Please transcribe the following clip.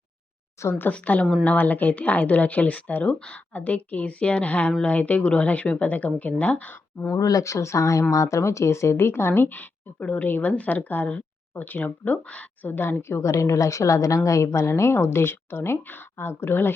సొంత స్థలం ఉన్న వాళ్ళకైతే 5 లక్షలు ఇస్తారు. అదే కేసీఆర్ హయాంలో అయితే గృహలక్ష్మి పథకం కింద 3 లక్షల సహాయం మాత్రమే చేసేది. కానీ ఇప్పుడు రేవంత్ సర్కార్ వచ్చినప్పుడు సో దానికి ఒక 2 లక్షలు అదనంగా ఇవ్వాలనే ఉద్దేశంతోనే ఆ గృహలక్ష్మి.